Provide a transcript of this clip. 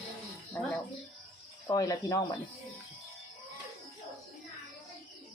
ได้แล้ว ก้อยแล้วพี่น้องบัดนี้